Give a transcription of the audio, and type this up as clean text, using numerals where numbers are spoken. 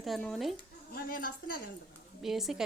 నూనె వేసి.